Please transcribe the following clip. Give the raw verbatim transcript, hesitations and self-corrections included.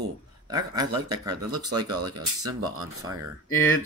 I, I like that card. That looks like a like a Simba on fire. It.